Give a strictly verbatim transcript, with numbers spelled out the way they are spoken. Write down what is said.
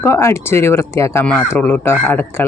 ഇപ്പോൾ അടിച്ചൊരു വൃത്തിയാക്കാൻ മാത്രമേ ഉള്ളൂ കേട്ടോ അടുക്കള.